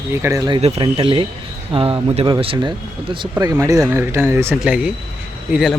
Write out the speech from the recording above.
ಈ ಕಡೆ ಎಲ್ಲ ಇದು ಫ್ರಂಟಲ್ಲಿ ಮುದ್ದೇಬಿಹಾಳ ಬಸ್ ಸ್ಟ್ಯಾಂಡ್ ಅದು ಸೂಪರಾಗಿ ಮಾಡಿದ್ದಾನೆ ರಿಟರ್ನ್ ರೀಸೆಂಟ್ಲಿಯಾಗಿ ಇದೆಲ್ಲ.